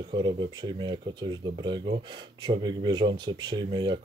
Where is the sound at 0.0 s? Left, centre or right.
Centre.